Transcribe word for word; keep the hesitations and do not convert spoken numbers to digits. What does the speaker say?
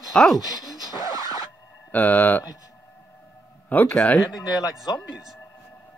Oh. Uh. Okay. Standing there like zombies.